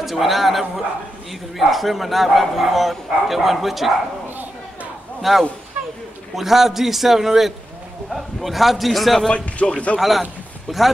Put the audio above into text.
They went on, you could be in Trim or Navan, wherever you are, they went with you. Now, we'll have these 7 or 8, we'll have these seven, Alan, we'll have